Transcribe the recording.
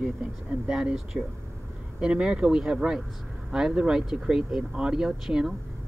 Do things, and that is true. In America, we have rights. I have the right to create an audio channel.